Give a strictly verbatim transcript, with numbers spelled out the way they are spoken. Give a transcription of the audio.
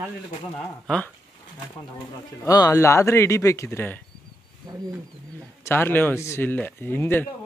ಹಾಂ ಹಾಂ ಅಲ್ಲಾದರೆ ಹಿಡಿಬೇಕಿದ್ರೆ ಚಾರ್ಲಿ ಇಲ್ಲೇ ಹಿಂದೆ.